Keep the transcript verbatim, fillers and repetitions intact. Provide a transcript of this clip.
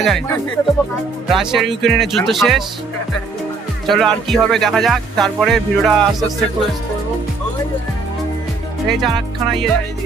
জানি না। রাশিয়ার ইউক্রেনের যুদ্ধ শেষ, চলো আর কি হবে দেখা যাক, তারপরে ভিডিওটা আস্তে আস্তে ক্লোজ করবো। এই যে আরেকখানা ইয়ে দাঁড়িয়ে।